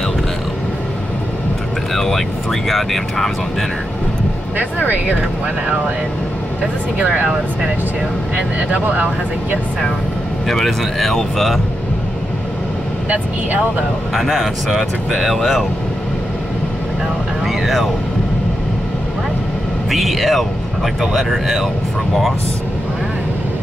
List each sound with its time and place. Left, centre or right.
2.0 s speech: centre
8.8 s speech: right
10.5 s speech: centre
14.1 s speech: centre
17.5 s speech: centre
19.9 s speech: centre